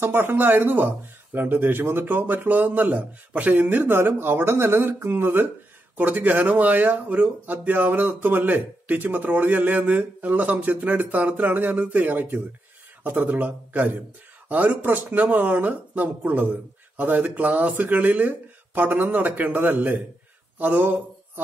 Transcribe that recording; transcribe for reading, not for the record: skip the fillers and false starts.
സംഭാഷണങ്ങളായിരുന്നു. അല്ലാണ്ട് ദേഷ്യം വന്നിട്ടോ മറ്റുള്ളതൊന്നല്ല. പക്ഷെ എന്നിരുന്നാലും അവിടെ നിലനിൽക്കുന്നത് കുറച്ച് ഗഹനമായ ഒരു അധ്യാപന തത്വമല്ലേ, ടീച്ചിങ് മെത്തഡോളജി അല്ലേ എന്ന് ഉള്ള സംശയത്തിന്റെ അടിസ്ഥാനത്തിലാണ് ഞാനിത് തയ്യാറാക്കിയത്. അത്തരത്തിലുള്ള കാര്യം, ആ ഒരു പ്രശ്നമാണ് നമുക്കുള്ളത്. അതായത് ക്ലാസ്സുകളിൽ പഠനം നടക്കേണ്ടതല്ലേ, അതോ